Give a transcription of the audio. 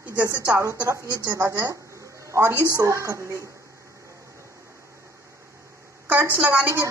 कि जैसे चारों तरफ ये चला जाए और ये सोक कर ले। कट्स लगाने के।